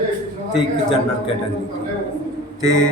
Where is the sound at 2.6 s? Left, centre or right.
Centre.